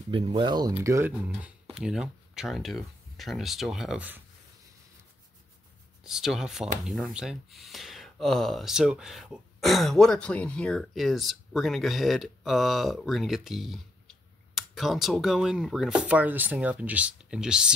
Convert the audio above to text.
Been well and good, and you know, trying to still have fun, you know what I'm saying? So what I plan here is we're gonna go ahead, we're gonna get the console going. We're gonna fire this thing up and just